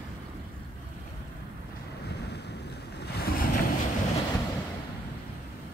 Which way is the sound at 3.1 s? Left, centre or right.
Left.